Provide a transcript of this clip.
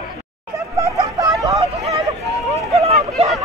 चप्पा चप्पा गूंज।